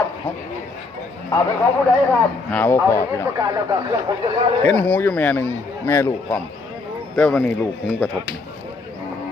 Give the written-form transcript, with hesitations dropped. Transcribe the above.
เป็นของผู้ใดครับ หาว่าพอพี่น้อง ประกาศแล้วก็เครื่องผมจะเข้า เห็นหูอยู่แม่หนึ่งแม่ลูกความ แต่วันนี้ลูกหูกระทบนี่